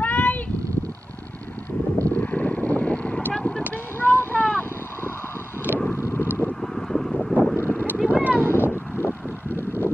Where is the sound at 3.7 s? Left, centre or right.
Left.